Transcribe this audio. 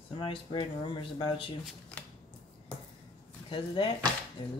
Somebody spreading rumors about you. Because of that, they're